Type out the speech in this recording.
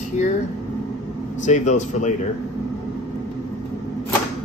Here, save those for later.